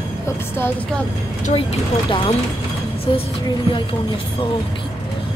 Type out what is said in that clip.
Upstairs, it's got 3 people down. So this is really like only a 4.